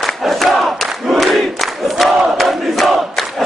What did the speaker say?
الشعب يريد إسقاط النظام.